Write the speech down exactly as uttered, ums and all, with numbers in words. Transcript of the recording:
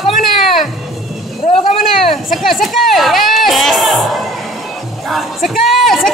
Ke mana? Roll ke mana? Circle, circle. Yes. Yes. Circle, circle.